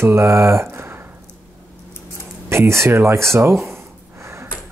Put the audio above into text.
Little piece here like so.